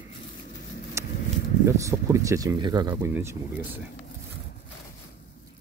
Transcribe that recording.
몇 소쿠리째 지금 해가 가고 있는지 모르겠어요.